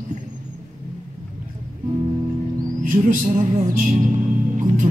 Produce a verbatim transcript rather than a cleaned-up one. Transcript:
Giuro sarà contro.